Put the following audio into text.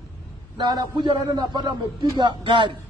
Na anakuja na napata amepiga gari.